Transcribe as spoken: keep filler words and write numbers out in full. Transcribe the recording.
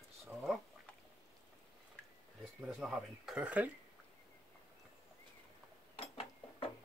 So. Lässt man das noch ein wenig köcheln.